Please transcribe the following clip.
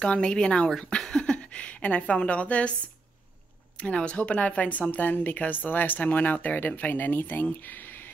Gone maybe an hour. And I found all this, and I was hoping I'd find something because the last time I went out there I didn't find anything.